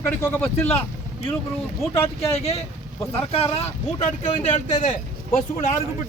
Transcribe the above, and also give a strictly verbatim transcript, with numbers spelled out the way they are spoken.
ಕಡೆಗೆ ಹೋಗೋ ಬಸ್ ಇಲ್ಲ. ಇವರು ಬೂಟಾಟಿಕೆಯಾಗಿ ಸರ್ಕಾರ ಬೂಟಾಟಿಕೆಯಿಂದ ಹೇಳ್ತಾ ಇದೆ, ಬಸ್ಸುಗಳು ಯಾರಿಗೂ ಬಿಟ್ಟು.